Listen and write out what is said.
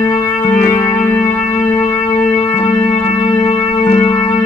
(no speech)